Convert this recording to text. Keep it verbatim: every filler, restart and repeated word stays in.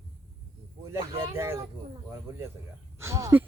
পয়লা গিয়ে দেখা গেছে খুব, ওর বললি আছে গা।